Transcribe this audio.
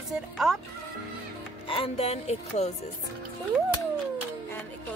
It up and then it closes. Ooh. And it goes.